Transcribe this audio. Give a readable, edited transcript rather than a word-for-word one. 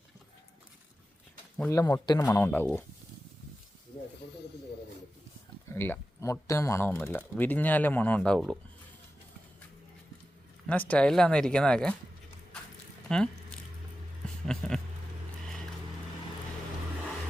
മുല്ല മൊട്ടിന് മണം ഉണ്ടാവുമോ? ഇല്ല, മൊട്ടിന് മണമൊന്നുമില്ല. വിരിഞ്ഞാലേ മണം ഉണ്ടാവുള്ളൂ. എന്നാ സ്റ്റൈലാണ് ഇരിക്കുന്നതൊക്കെ.